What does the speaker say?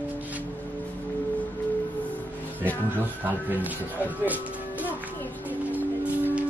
Le pun jos, că altfel mi se scurg.